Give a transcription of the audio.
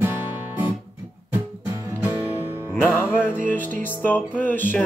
Nawet jeśli stopy się